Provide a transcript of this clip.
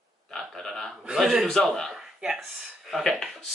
Da, da, da, da. The Legend of Zelda. Yes. Okay.